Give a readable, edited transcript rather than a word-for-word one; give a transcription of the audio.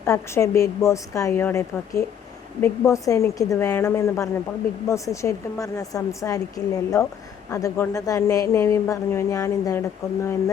പക്ഷേ big boss കൈയോടെ പൊക്കി. ബിഗ് ബോസ് എനിക്കിത് വേണമെന്ന് പറഞ്ഞപ്പോൾ ബിഗ് ബോസ് ശരിക്കും പറഞ്ഞാൽ സംസാരിക്കില്ലല്ലോ. അതുകൊണ്ട് തന്നെ നെവിൻ പറഞ്ഞു ഞാനിത് എടുക്കുന്നു എന്ന്.